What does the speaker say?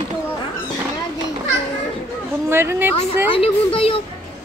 Neredeydi? Bunların hepsi Anne bunda yok.